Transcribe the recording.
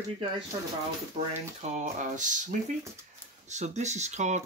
Have you guys heard about the brand called Smiffy? So this is called